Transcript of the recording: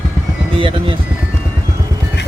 এটা নিয়ে আসেন।